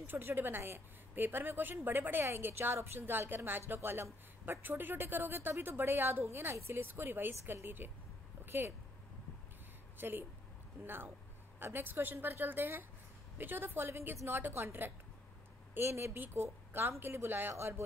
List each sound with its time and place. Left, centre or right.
0.0 s speech: right
9.9 s speech: right
11.6 s a woman's voice: right
17.0 s speech: right